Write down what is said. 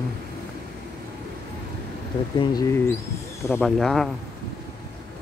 Pretende trabalhar.